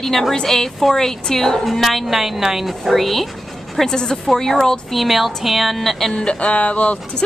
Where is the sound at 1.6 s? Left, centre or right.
Centre.